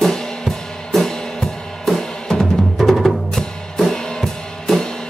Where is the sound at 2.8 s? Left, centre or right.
Centre.